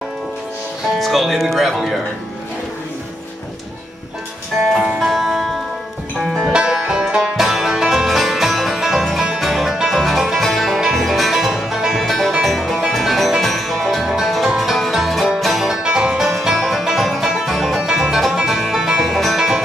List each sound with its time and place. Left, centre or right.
0.9 s speech: centre
4.7 s music: centre
5.1 s music: centre
6.4 s music: centre